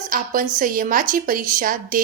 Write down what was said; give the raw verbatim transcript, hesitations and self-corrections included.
आपण संयमाची परीक्षा देत.